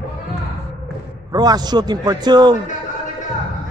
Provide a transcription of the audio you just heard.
Rojas shooting for 2.